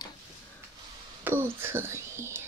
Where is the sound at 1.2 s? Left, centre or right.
Centre.